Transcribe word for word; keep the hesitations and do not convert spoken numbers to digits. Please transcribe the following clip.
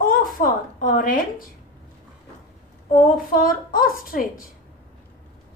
O for orange. O for ostrich.